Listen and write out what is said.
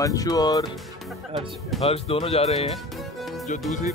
अंशु और हर्ष दोनों जा रहे हैं। जो दूसरी।